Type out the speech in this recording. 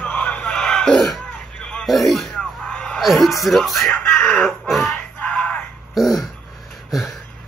I hate sit-ups.